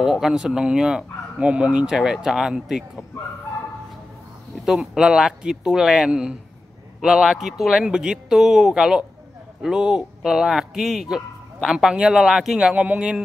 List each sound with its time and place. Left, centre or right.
0.0 s speech: centre
1.5 s speech: right; by 2.8 s centre
4.6 s a man's voice: centre
12.7 s speech: right